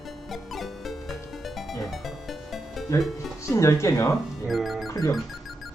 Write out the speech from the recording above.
예. 씬 10개면 예, clear입니다.